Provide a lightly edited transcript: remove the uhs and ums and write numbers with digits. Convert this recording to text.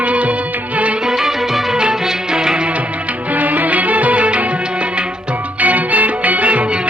(no speech)